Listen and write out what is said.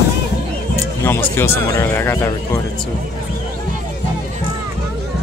He almost killed someone earlier. I got that recorded too.